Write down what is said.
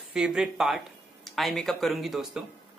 Favourite part, eye makeup करूंगी दोस्तों।